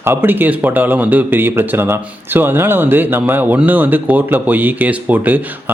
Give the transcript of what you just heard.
அப்படி கேஸ் போட்டாலும் வந்து பெரிய பிரச்சனை தான். ஸோ அதனால் வந்து நம்ம ஒன்று வந்து கோர்ட்டில் போய் கேஸ் போட்டு